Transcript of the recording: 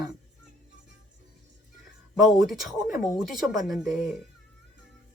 막 어디 처음에 뭐 오디션 봤는데.